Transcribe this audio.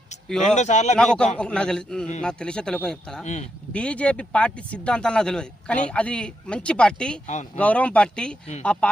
అయ్యో, రెండు సార్లు నాకు నాకు తెలిసే తెలుగు చెప్తానా, బీజేపీ పార్టీ సిద్ధాంతాలు నాకు తెలియదు, కానీ అది మంచి పార్టీ, గౌరవం పార్టీ. ఆ.